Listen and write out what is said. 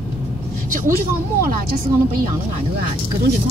就我就讲猫啦，假使讲侬把伊养辣外头啊，搿种情况。